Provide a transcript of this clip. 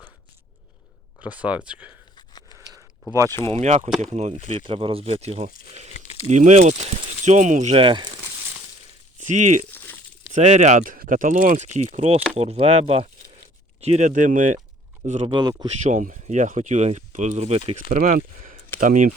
Красавчик. Побачимо м'якоть, як внутрі треба розбити його. І ми от в цьому вже цей ряд каталонський, Кросфорд, Веба, ті ряди ми зробили кущом. Я хотів зробити експеримент. Там їм.